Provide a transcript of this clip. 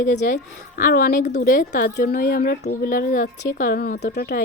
লেগে যায় আর অনেক দূরে, তার জন্যই আমরা টু হুইলারে যাচ্ছি, কারণ অতটা টাইম।